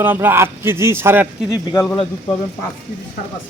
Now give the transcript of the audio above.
আমরা 8 KG, 8.5 KG, বিকালবেলায় দুধ পাবেন 5 কেজি, 5.5।